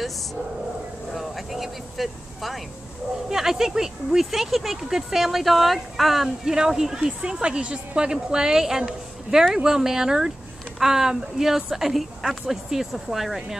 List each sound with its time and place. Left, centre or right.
1.1 s vehicle: centre
3.3 s speech: centre